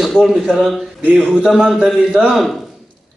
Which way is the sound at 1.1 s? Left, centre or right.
Centre.